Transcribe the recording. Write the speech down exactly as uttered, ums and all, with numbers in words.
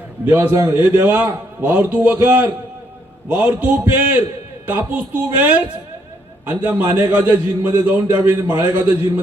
देवा सांग, हे देवा, वावर तू वखर, वावर तू पेर, कापूस तू वेच. आणि त्या मानेगावच्या जीनमध्ये जाऊन, त्या माळेगावच्या जीनमध्ये.